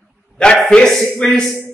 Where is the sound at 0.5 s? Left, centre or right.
Centre.